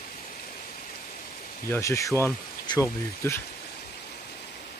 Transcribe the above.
Yaşı şu an çok büyüktür.